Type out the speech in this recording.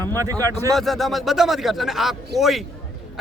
ધામમાંથી કાઢશે. અંબાજી ધામ બધામાંથી કાઢશે. અને આ કોઈ